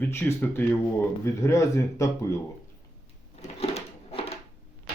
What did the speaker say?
Відчистити його від грязі та пилу.